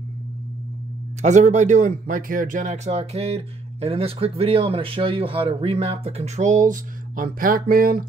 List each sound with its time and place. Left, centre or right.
1.2 s speech: right